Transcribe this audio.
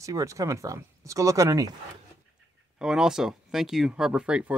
See where it's coming from. Let's go look underneath. Oh, and also, thank you, Harbor Freight, for